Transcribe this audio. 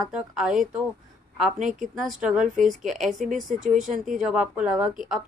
तक आए तो आपने कितना स्ट्रगल फेस किया? ऐसी भी सिचुएशन थी जब आपको लगा कि अब